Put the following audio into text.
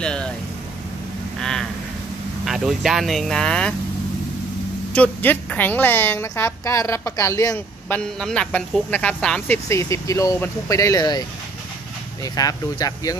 เลย ดูอีกด้านหนึ่งนะ จุดยึดแข็งแรงนะครับกล้ารับประกันเรื่องน้ำหนักบรรทุกนะครับ 30-40 กิโลบรรทุกไปได้เลย นี่ครับดูจากเยื้อง